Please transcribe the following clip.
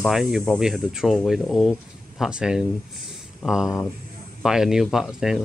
Buy, you probably have to throw away the old parts and buy a new part, then.